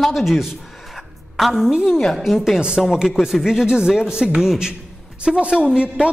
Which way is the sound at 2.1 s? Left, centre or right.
Centre.